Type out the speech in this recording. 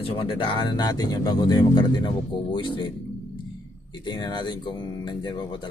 So madadaanan natin yun bago tayo makarating ng Bocobo Street. Titingnan natin kung nandyan pa ba talaga.